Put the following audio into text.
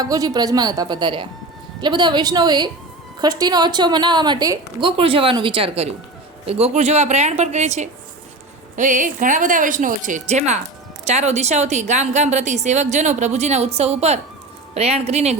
ઠાકોરજી પ્રજમાં નતા પધાર્યા. એટલે બધા વૈષ્ણવોએ ષષ્ઠીનો ઉત્સવ મનાવવા માટે ગોકુળ જવાનું વિચાર કર્યું. એ ગોકુળ જવા પ્રયાણ પર કરે છે. હવે ઘણા બધા વૈષ્ણવો છે, જેમાં ચારો દિશાઓથી ગામ ગામ પ્રતિ સેવકજનો પ્રભુજીના ઉત્સવ ઉપર પ્રયાણ કરીને.